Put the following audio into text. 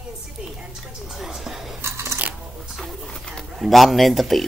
Danny DeVito.